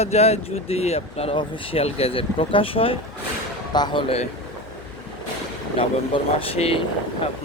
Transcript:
যায় যদি আপনার অফিসিয়াল গ্যাজেট প্রকাশ হয় তাহলে নভেম্বর মাসেই।